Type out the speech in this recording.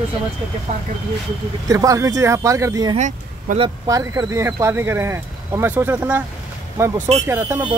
समझ करके पार कर दिए, तिरपाल के नीचे यहाँ पार कर दिए हैं, मतलब पार्क कर दिए हैं, पार नहीं करे हैं। और मैं सोच रहा था ना, मैं सोच क्या रहा था, मैं।